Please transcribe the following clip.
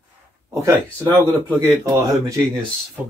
Okay, so now we're going to plug in our homogeneous